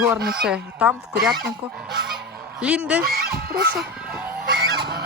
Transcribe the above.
Горне ще там, в курятнику. Лінди, прошу.